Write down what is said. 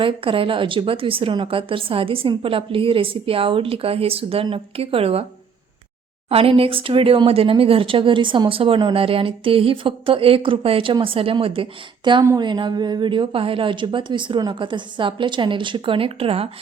करायला अजिबात विसरू नका. तर साधी सिंपल आपली ही रेसिपी आवडली का हे सुद्धा नक्की कळवा. आणि नेक्स्ट व्हिडिओमध्ये ना मी घरच्या घरी समोसा बनवणार आहे आणि तेही फक्त 1 रुपयाच्या मसाल्यामध्ये. त्यामुळे ना व्हिडिओ पाहायला अजिबात विसरू नका. तसंच आपल्या चॅनेलशी कनेक्ट राहा.